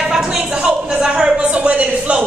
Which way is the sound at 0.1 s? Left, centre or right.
Centre.